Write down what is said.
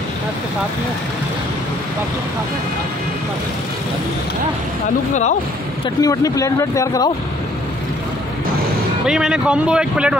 इसके साथ में बाकी साथ में आलू कराओ, चटनी वटनी प्लेट व्लेट तैयार कराओ। भाई मैंने कॉम्बो एक प्लेट।